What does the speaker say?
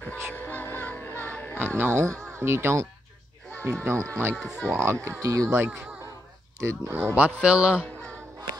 No, you don't. You don't like the frog. Do you like the robot fella?